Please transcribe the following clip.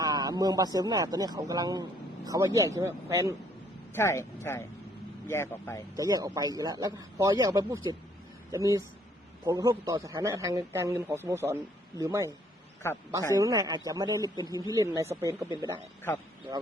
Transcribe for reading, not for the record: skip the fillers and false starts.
เมืองบาร์เซโลนาตอนนี้เขากำลังเขาว่าแยกใช่ไหมแคว้น ใช่ใช่ แยกออกไป จะแยกออกไปอีกแล้ว แล้วพอแยกออกไปปุ๊บเสร็จจะมีผลกระทบต่อสถานะทางการเงินของสโมสรหรือไม่ ครับ บาร์เซโลนาอาจจะไม่ได้เป็นทีมที่เล่นในสเปนก็เป็นไปได้ ครับ เดี๋ยวเรา